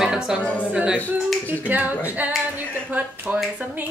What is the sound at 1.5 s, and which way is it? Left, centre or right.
Speech, right.